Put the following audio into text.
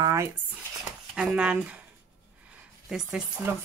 Lights. And then there's this lovely